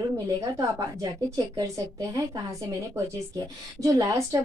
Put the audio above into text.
मिलेगा, तो आप जाके चेक कर सकते हैं कहाँ से मैंने परचेज किया। जो लास्ट।